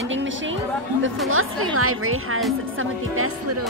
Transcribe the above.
Vending machines. The philosophy library has some of the best little